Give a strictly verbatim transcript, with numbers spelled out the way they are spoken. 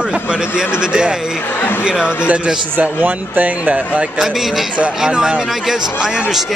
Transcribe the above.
But at the end of the day, you know, they just There's just that one thing that, like, I mean, it's, uh, you know, I mean, I guess I understand.